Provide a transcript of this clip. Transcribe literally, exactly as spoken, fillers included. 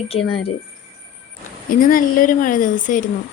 അവർ. ഇന്ന് നല്ലൊരു മഴ ദിവസമായിരുന്നു.